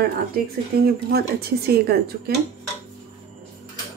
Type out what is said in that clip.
आप देख सकते हैं कि बहुत अच्छे से ये गल चुके हैं।